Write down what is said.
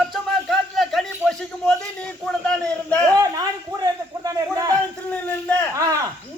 வருஷமா காட்டுல கனி பொசிக்கும் போது நீ கூட தானே இருந்த. ஓ, நானும் கூட தானே இருந்தேன். கூட தானே திருநெல்வேலியில இருந்த. ஆ.